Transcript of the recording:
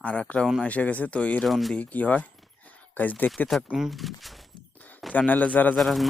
আর এক রাউন্ড এসে গেছে, তো এই রাউন্ড দেখি কি হয়। গাইস, দেখতে থাকুন। চ্যানেলে যারা যারা।